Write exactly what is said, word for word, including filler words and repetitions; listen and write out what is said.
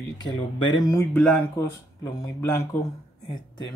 Que los ver muy blancos, los muy blancos, este,